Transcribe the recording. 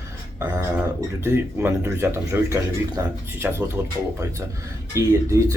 А у людей, у мене друзі там живуть, каже, вікна зараз от-от полопаються. І дивіться,